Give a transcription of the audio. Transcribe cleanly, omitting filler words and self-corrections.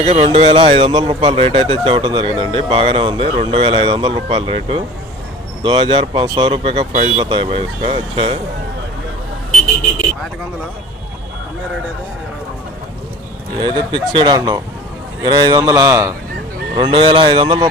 2500 రూపాయల రేట్ అయితే చెప్పడం జరిగిందండి. బాగానే ఉంది. 2500 రూపాయల రేటు. 2500 रुपये का प्राइस बताए भाई इसका। अच्छा है। 2500 అమ్మే రేట్ అయితే 2200. ఇదైతే ఫిక్స్డ్ అంటున్నాం. 2500, 2500.